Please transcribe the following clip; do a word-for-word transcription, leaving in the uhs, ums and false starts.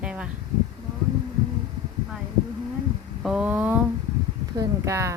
ได้ปะ บ่ยังบ่ทันไปอยู่เฮือน โอ้ เพิ่นกะ